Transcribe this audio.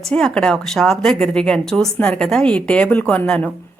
అక్కడ ఒక షాప్ దగ్గర దిగాను. చూస్తున్నారు కదా, ఈ టేబుల్ కొన్నాను.